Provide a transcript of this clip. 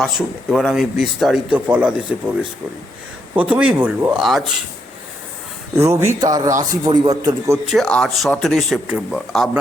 আসুন এবার আমি বিস্তারিত ফলাদেশে প্রবেশ করি। প্রথমেই বলবো, আজ রবি তার রাশি পরিবর্তন করছে। আজ 17ই সেপ্টেম্বর।